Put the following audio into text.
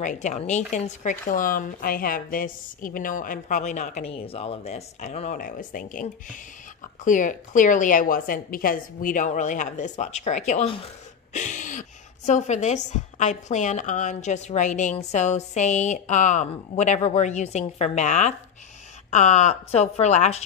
Write down Nathan's curriculum. I have this, even though I'm probably not going to use all of this. I don't know what I was thinking. Clearly I wasn't, because we don't really have this much curriculum. So for this, I plan on just writing. So say whatever we're using for math. So for last